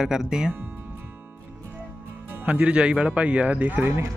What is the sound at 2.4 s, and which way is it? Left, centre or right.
Speech, centre.